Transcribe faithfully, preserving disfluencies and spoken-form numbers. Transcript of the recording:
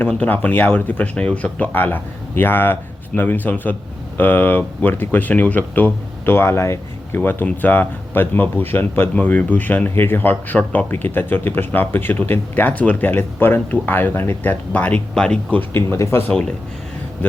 म्हणतो ना आपण, यावरती प्रश्न येऊ शकतो, आला. या नवीन संसद वरती क्वेश्चन येऊ शकतो, तो आला आहे. किंवा तुमचा पद्मभूषण, पद्मविभूषण हे जे hot shot topic आहे त्याच्यावरती प्रश्न अपेक्षित होते, त्याचवरती आलेत. परंतु आयोगाने त्यात बारीक बारीक गोष्टींमध्ये फसवलं आहे.